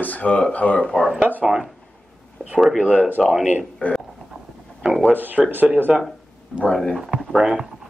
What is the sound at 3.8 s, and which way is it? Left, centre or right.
Speech, left.